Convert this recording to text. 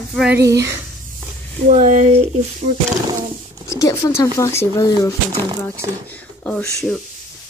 Freddy. Why you forgot get Funtime Foxy, really Funtime Foxy. Oh shoot.